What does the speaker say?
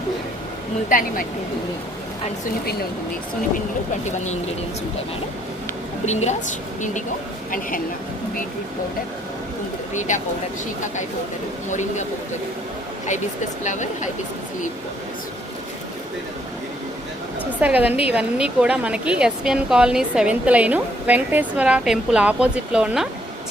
Multani మట్టి ఉంటుంది and సున్నిపిండి ఉంటుంది. సున్నిపిండిలో 21 ఇంగ్రీడియంట్స్ ఉంటాయి madam. Bhringraj, indigo and henna, beetroot powder, Rita powder, shikakai powder, moringa powder, hibiscus flower, hibiscus leaf powders. చూస్తారు కదండి, ఇవన్నీ కూడా మనకి SVN colony 7th line Venkateswara temple ఆపోజిట్లో ఉన్న.